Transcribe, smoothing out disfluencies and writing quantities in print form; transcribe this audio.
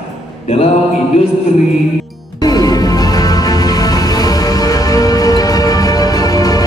Dalam industri.